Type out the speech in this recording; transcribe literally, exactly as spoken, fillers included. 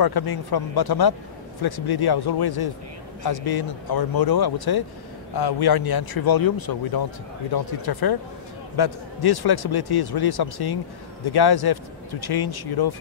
Are coming from bottom up. Flexibility has always is, has been our motto, I would say. Uh, we are in the entry volume, so we don't, we don't interfere. But this flexibility is really something the guys have to change, you know.